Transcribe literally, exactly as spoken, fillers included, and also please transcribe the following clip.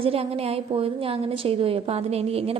അങ്ങനെ ആയി പോയത്, ഞാൻ അങ്ങനെ ചെയ്തു പോയി. അപ്പോൾ അതിനെ എനിക്ക് എങ്ങനെ.